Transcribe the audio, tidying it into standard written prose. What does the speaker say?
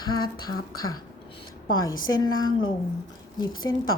พาดทับค่ะ ปล่อยเส้นล่างลง หยิบเส้นต่อ